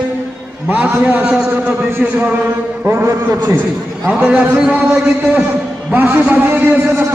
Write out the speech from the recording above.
মাঠে আসার জন্য বিশেষভাবে অনুরোধ করছি। আমাদের রেফারি মহোদয় কিন্তু বাঁশি বাজিয়ে দিয়েছেন।